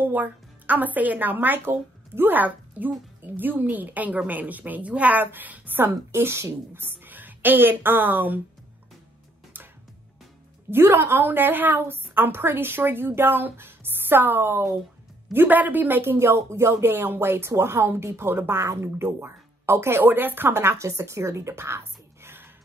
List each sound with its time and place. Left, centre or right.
0.0 s a woman's voice: right
6.1 s speech: right
6.7 s a woman's voice: right
10.7 s a woman's voice: right
11.2 s a woman's voice: right
16.3 s speech: right
18.6 s speech: right
20.1 s speech: right